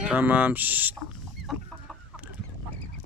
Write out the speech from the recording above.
Tamam. Şşt.